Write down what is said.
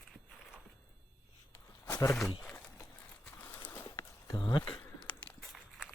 Твердий. Так.